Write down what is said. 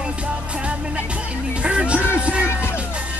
Introducing.